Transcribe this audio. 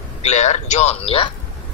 Claire John ya.